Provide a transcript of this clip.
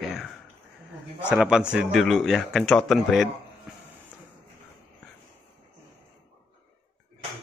Ya. Sarapan dulu ya, kencoten bread.